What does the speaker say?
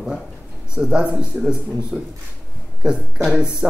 Să dați niște răspunsuri care s-au.